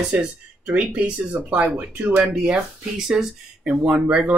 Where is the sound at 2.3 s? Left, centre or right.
Centre.